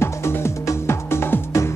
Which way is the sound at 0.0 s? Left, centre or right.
Left.